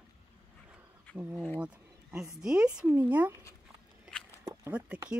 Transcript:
Вот. А здесь у меня вот такие.